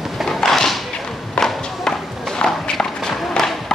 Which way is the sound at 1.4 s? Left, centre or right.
Left.